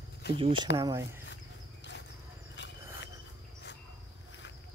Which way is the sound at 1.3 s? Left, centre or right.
Left.